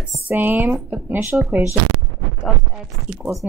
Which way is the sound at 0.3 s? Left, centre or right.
Right.